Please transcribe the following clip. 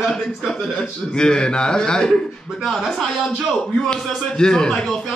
Y'all niggas come to that shit. Yeah, nah. But nah, that's how y'all joke. You know what I'm saying? Yeah. So I'm like, yo, if y'all